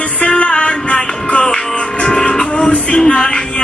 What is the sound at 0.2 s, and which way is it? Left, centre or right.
Music, left.